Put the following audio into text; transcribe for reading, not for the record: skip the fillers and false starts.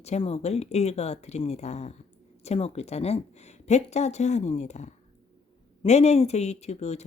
제목을 읽어 드립니다. 제목 글자는 백자 제한입니다. 내내 제 유튜브.